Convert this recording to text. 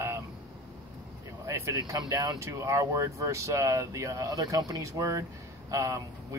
If it had come down to our word versus the other company's word, we